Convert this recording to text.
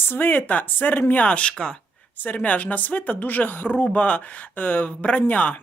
Свита, сермяжка. Сермяжна свита, дуже груба вбрання.